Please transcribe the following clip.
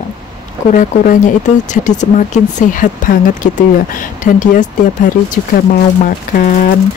Kura-kuranya itu jadi semakin sehat banget gitu ya. Dan dia setiap hari juga mau makan.